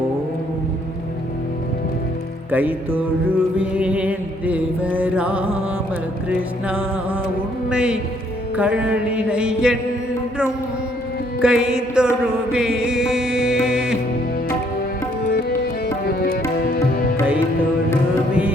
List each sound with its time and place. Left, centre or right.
2.5 s music: centre
6.7 s music: centre
11.3 s music: centre
15.3 s music: left